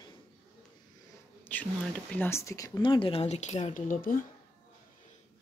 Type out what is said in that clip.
Şunlar da plastik. Bunlar da herhalde kiler dolabı.